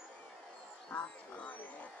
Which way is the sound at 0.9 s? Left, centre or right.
Left.